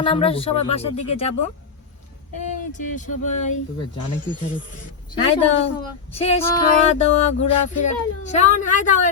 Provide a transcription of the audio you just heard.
আমরা সবাই বাসার দিকে যাব। এই যে সবাই। তবে জানে কি ছাড়া। হাই দাও। শেষ খাওয়া দাওয়া ঘোরাফেরা। শাওন, হাই দাও।